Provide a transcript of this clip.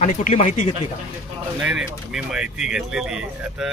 आणि कुठली माहिती घेतली का? नाही, मी माहिती घेतलेली आहे आता.